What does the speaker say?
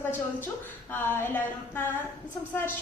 ഒക്കെ ചോദിച്ചു. എല്ലാവരും സംസാരിച്ചു.